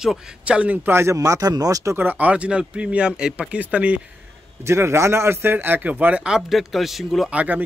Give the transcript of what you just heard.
Challenging প্রাইজে মাথা নষ্ট করা অরিজিনাল প্রিমিয়াম এই পাকিস্তানি যেটা রানার্সের একেবারে আপডেট কালেকশনগুলো আগামী।